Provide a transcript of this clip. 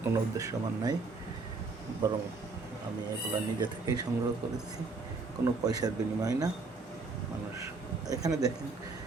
কোনো উদ্দেশ্য আমার নাই, বরং আমি এগুলো নিজে থেকেই সংগ্রহ করেছি, কোনো পয়সার বিনিময় না। মানুষ এখানে দেখেন।